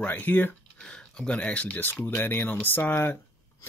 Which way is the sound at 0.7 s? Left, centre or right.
Centre.